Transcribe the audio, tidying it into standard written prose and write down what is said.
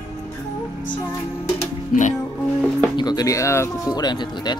Này, nhưng có cái đĩa cũ cũ đây em sẽ thử test.